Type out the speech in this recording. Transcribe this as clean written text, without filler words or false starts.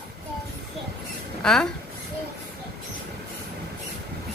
ఆ?